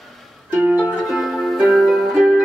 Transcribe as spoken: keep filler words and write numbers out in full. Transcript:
(no speech)